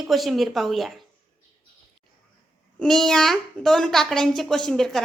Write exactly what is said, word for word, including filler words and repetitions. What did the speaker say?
कोशिंबीर पाहूया. मी या दोन काकड्यांची कोशिंबीर करणार.